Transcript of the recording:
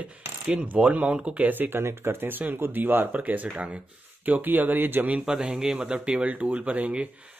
कि in wall mount को कैसे कनेक्ट करते हैं, इसमें इनको दीवार पर कैसे टांगें, क्योंकि अगर ये ज़मीन पर रहेंगे, मतलब टेबल टूल पर रहेंगे,